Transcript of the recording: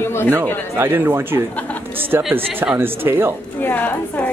No, I didn't want you to step on his tail. Yeah, I'm sorry.